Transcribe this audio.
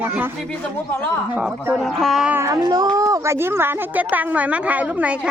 นะคะ ขอบคุณค่ะลูกก็ยิ้มหวานให้เจ๊ตังหน่อยมาถ่ายรูปหน่อยค่ะ